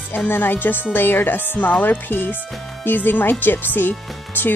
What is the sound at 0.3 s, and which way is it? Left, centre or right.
A woman's voice, left.